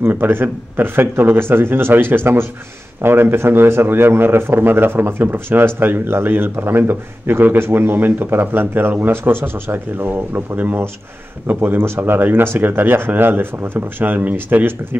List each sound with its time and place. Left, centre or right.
0.0 s speech: right
11.8 s speech: right